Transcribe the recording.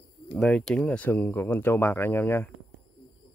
Đây chính là sừng của con trâu bạc anh em nha.